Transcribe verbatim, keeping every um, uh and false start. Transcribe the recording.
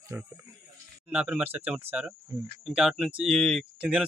Okay. నా పేరు మరి సత్యమూర్తి సార్. ఇంకా అటు నుంచి ఈ కింద.